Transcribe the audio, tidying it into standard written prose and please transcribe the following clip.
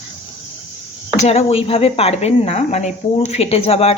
যারা ওইভাবে পারবেন না, মানে পুর ফেটে যাবার।